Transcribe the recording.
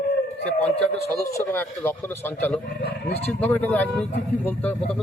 সে পঞ্চায়েতের সদস্য এবং একটা দপ্তরের সঞ্চালক, নিশ্চিতভাবে এটা রাজনৈতিক কি বলতে হবে। প্রথমে।